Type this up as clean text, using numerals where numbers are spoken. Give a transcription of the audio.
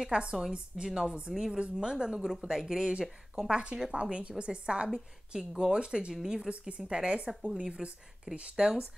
Indicações de novos livros, manda no grupo da igreja, compartilha com alguém que você sabe que gosta de livros, que se interessa por livros cristãos.